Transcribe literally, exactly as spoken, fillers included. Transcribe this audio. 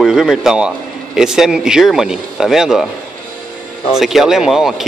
Viu, Mirtão, ó. Esse é Germany, tá vendo, ó? Esse aqui é alemão aqui.